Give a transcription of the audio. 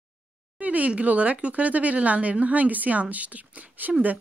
İle ilgili olarak yukarıda verilenlerin hangisi yanlıştır? Şimdi